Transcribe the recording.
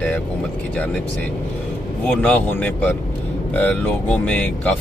है हुकूमत की जानिब से, वो ना होने पर लोगों में काफ़ी।